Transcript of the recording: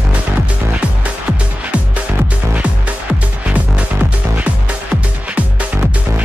(no speech)